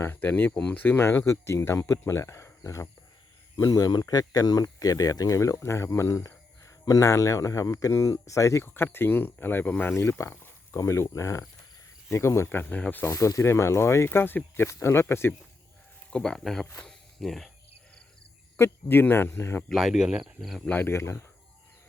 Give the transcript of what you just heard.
แต่นี้ผมซื้อมาก็คือกิ่งดำปึ๊ดมาแหละนะครับ มันเหมือนมันแครกกันมันแก่แดดยังไงไม่รู้นะครับ มันนานแล้วนะครับ มันเป็นไซส์ที่เขาคัดทิ้งอะไรประมาณนี้หรือเปล่า ก็ไม่รู้นะฮะ นี่ก็เหมือนกันนะครับสองต้นที่ได้มา197 180กว่าบาทนะครับ เนี่ย ก็ยืนนานนะครับ หลายเดือนแล้วนะครับ หลายเดือนแล้ว